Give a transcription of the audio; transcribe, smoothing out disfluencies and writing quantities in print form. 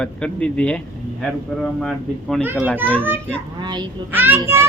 કરી દીધી હે. સારું કરવામાં અડધી પોણી કલાક વહી જશે. હા, એટલો ટાઈમ.